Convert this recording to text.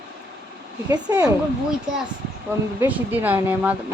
ঠিক আছে? আমার বইতে আছে। বেশি দিন হয় না।